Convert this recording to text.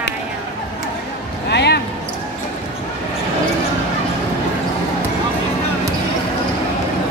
Sayang.